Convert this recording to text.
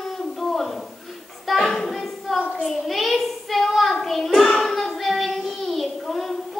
Дону. Стан високий, лист широкий, мало зеленіє, кому.